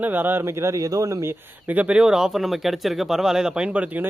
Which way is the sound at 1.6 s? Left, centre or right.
Centre.